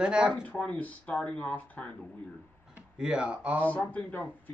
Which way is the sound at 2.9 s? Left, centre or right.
Centre.